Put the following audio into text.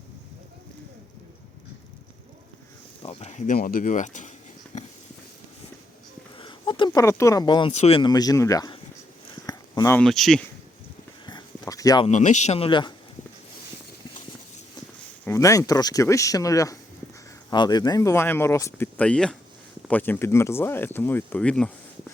Добре, йдемо до бювету. А температура балансує на межі нуля. Вона вночі так явно нижче нуля. Вдень трошки вище нуля. Але і вдень буває мороз, підтає, потім підмерзає, тому відповідно.